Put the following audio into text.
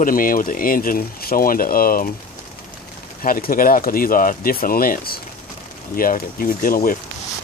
Put them in with the engine showing the how to cook it out, because these are different lengths. Yeah, you were dealing with.